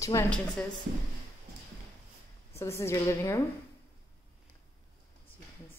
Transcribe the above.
Two entrances. So this is your living room. So you can